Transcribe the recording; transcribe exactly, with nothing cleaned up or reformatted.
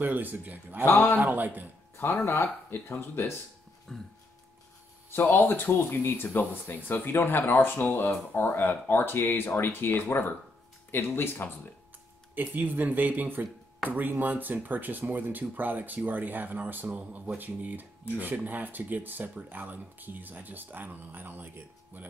Clearly subjective. I don't, I don't like that. Con or not, it comes with this. So all the tools you need to build this thing. So if you don't have an arsenal of R, uh, R T As, R D T As, whatever, it at least comes with it. If you've been vaping for three months and purchased more than two products, you already have an arsenal of what you need. You True. shouldn't have to get separate Allen keys. I just, I don't know. I don't like it. Whatever.